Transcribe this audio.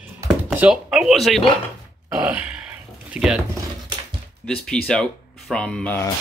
So I was able to get this piece out from